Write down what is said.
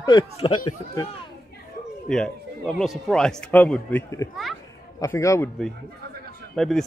It's like, yeah, I'm not surprised. I would be. I think I would be. Maybe this.